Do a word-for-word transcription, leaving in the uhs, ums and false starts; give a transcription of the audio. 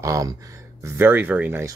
Um, very, very nice.